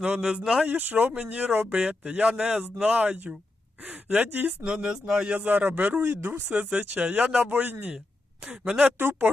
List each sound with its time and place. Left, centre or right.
0.0 s speech: centre
0.6 s speech: right
4.6 s speech: centre
5.4 s speech: right
6.0 s speech: right
6.5 s speech: right
8.6 s speech: centre